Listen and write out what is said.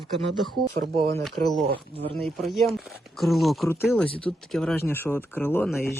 На даху фарбоване крило, дверний проєм. Крило крутилось, і тут таке враження, що от крило наїжджає.